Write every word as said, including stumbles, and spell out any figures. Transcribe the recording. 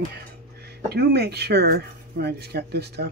Do make sure, I just got this stuff.